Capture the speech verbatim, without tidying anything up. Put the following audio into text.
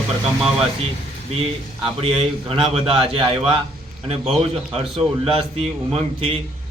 પરકમાવાસી બી આપણી અહીં ઘણા બધા આજે આવ્યા અને બહુ જ હર્ષો ઉલ્લાસથી, ઉમંગથી.